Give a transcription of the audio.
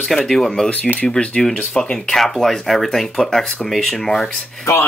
Just gonna do what most YouTubers do and just fucking capitalize everything, put exclamation marks. Gone.